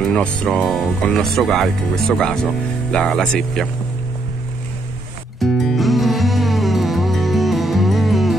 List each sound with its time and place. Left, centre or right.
0.0 s speech: centre
5.4 s music: centre